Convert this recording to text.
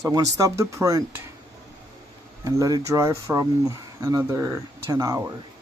So I'm going to stop the print and let it dry from another 10 hours.